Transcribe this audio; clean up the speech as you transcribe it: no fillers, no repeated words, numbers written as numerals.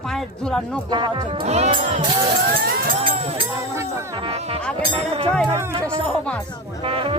পায়ের ধুলার নখ হওয়ার জন্য। আগে মেরেছ, এবার পিঠে সহবাস।